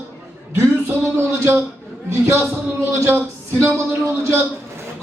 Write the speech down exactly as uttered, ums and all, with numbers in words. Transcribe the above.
Düğün salonu olacak, nikah salonu olacak, sinemaları olacak.